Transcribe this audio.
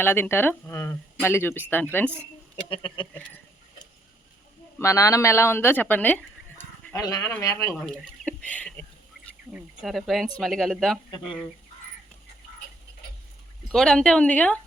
ఎలా తింటారో మళ్ళీ చూపిస్తాను ఫ్రెండ్స్. మా నాన్నమ్మ ఎలా ఉందో చెప్పండి. వాళ్ళ నాన్న ఎర్రంగా ఉంది. సరే ఫ్రెండ్స్, మళ్ళీ కలుద్దాం. కోడి అంతే ఉందిగా.